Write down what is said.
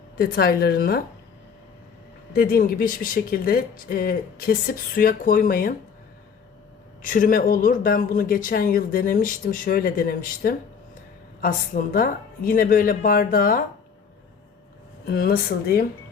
Detaylarını. Dediğim gibi hiçbir şekilde kesip suya koymayın. Çürüme olur. Ben bunu geçen yıl denemiştim. Şöyle denemiştim aslında. Yine böyle bardağa, nasıl diyeyim?